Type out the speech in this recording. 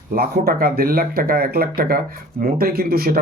লাখো টাকা, 1.5 লাখ টাকা, 1 লাখ টাকা, মোটেই কিন্তু সেটা।